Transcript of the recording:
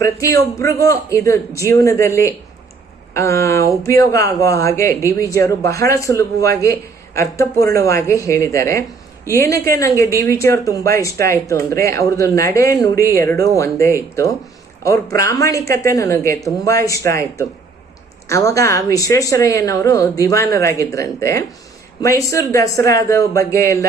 ಪ್ರತಿಯೊಬ್ಬರಿಗೂ ಇದು ಜೀವನದಲ್ಲಿ ಉಪಯೋಗ ಆಗೋ ಹಾಗೆ DVG ಅವರು ಬಹಳ ಸುಲಭವಾಗಿ ಅರ್ಥಪೂರ್ಣವಾಗಿ ಹೇಳಿದ್ದಾರೆ. ಏನಕ್ಕೆ ನನಗೆ DVG ಅವರು ತುಂಬ ಇಷ್ಟ ಆಯಿತು ಅಂದರೆ, ಅವ್ರದ್ದು ನಡೆ ನುಡಿ ಎರಡೂ ಒಂದೇ ಇತ್ತು. ಅವ್ರ ಪ್ರಾಮಾಣಿಕತೆ ನನಗೆ ತುಂಬ ಇಷ್ಟ ಆಯಿತು. ಆವಾಗ ವಿಶ್ವೇಶ್ವರಯ್ಯನವರು ದಿವಾನರಾಗಿದ್ರಂತೆ. ಮೈಸೂರು ದಸರಾದ ಬಗ್ಗೆ ಎಲ್ಲ.